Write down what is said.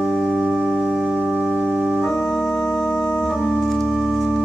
(no speech)